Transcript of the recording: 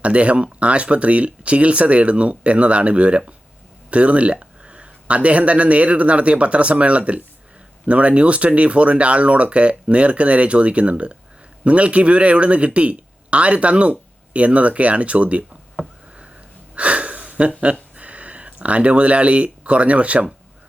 അദ്ദേഹം ആശുപത്രിയിൽ ചികിത്സ തേടുന്നു എന്നതാണ് വിവരം. തീർന്നില്ല. അദ്ദേഹം തന്നെ നേരിട്ട് നടത്തിയ പത്രസമ്മേളനത്തിൽ നമ്മുടെ ന്യൂസ് 24-ന്റെ ആളിനോടൊക്കെ നേർക്ക് നേരെ ചോദിക്കുന്നുണ്ട്, നിങ്ങൾക്ക് ഈ വിവരം എവിടെ നിന്ന് കിട്ടി, ആര് തന്നു എന്നതൊക്കെയാണ് ചോദ്യം. ആന്റോ മുതലാളി കുറഞ്ഞ പക്ഷം